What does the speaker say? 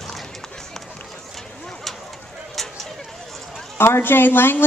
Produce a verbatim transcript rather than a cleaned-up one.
R J Langley.